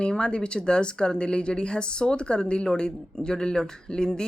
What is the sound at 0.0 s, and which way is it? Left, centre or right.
A woman's voice, left.